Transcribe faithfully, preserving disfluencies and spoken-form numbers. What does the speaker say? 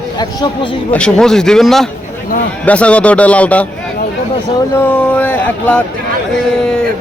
একশো পঁচিশ। একশো পঁচিশ দিবেন না? না। বেচা কত ওটা লালটা? লালটা বেচা হলো এক লাখ।